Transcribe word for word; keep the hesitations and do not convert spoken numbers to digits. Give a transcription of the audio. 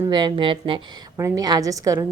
वेळ मिळत नाही, म्हणून मी आजच करून.